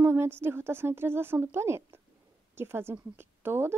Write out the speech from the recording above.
Movimentos de rotação e translação do planeta, que fazem com que todas